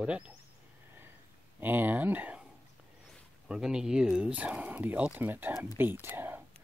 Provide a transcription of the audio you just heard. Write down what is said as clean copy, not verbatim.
It. And we're going to use the ultimate bait.